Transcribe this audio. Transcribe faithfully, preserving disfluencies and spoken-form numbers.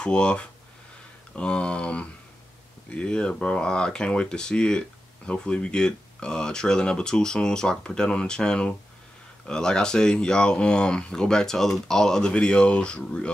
Fourth. Um, yeah, bro, I can't wait to see it. Hopefully we get uh, trailer number two soon so I can put that on the channel. Uh, like I say, y'all um go back to other all other videos.